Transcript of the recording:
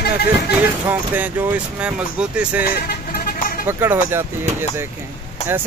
में फिर कील ठोंकते हैं जो इसमें मजबूती से पकड़ हो जाती है। ये देखें ऐसे।